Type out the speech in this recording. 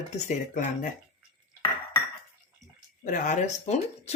சேர்க்கலாங்க. ஒரு அரை ஸ்பூன்.